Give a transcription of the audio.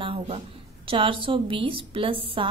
होगा। 420 प्लस 7।